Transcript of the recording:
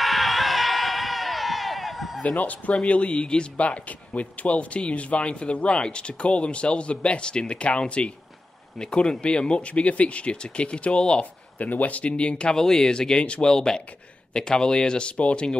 The Notts Premier League is back, with 12 teams vying for the right to call themselves the best in the county. And there couldn't be a much bigger fixture to kick it all off than the West Indian Cavaliers against Welbeck. The Cavaliers are sporting a